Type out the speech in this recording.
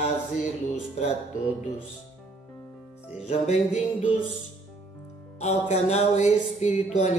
Paz e luz para todos. Sejam bem-vindos ao canal Espiritualidade.